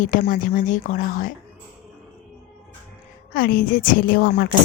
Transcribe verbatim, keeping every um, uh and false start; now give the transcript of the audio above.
এটা মাঝে মাঝেই করা হয়। আর এই যে ছেলেও আমার কাছ।